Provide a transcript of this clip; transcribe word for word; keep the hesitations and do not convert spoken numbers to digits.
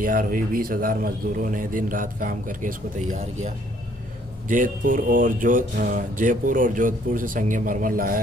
तैयार हुई। बीस हज़ार मजदूरों ने दिन रात काम करके इसको तैयार किया। जैतपुर और जो जयपुर और जोधपुर से संगे मरमर लाया।